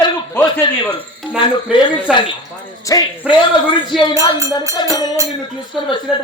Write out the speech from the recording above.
పోసేది ఎవరు? నన్ను ప్రేమించండి. ప్రేమ గురించి అయినా ఇందనుక నేనైనా నిన్ను తీసుకొని వచ్చినట్టు.